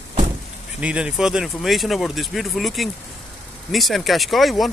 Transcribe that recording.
If you need any further information about this beautiful looking Nissan Qashqai